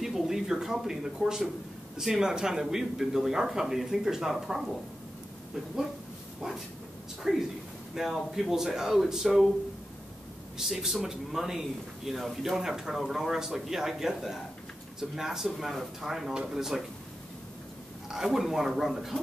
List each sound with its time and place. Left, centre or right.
0.0 s a man's voice: centre
7.2 s a man's voice: centre
10.6 s a man's voice: centre
18.1 s a man's voice: centre